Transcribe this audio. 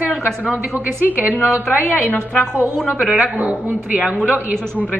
El casero nos dijo que sí, que él no lo traía y nos trajo uno, pero era como un triángulo y eso es un